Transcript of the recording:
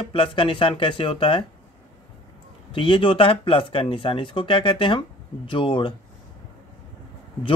Plus का निशान कैसे होता है। तो ये जो होता है प्लस का निशान, इसको क्या कहते हैं हम? जोड़।